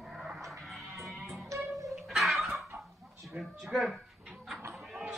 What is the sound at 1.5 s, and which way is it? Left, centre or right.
Music, right.